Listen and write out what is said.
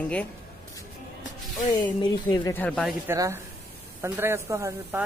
ओए मेरी फेवरेट हर बार की तरह 15 अगस्त को हर बार।